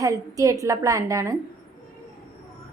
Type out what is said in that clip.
Healthy ആയിട്ടുള്ള പ്ലാന്റാണ്.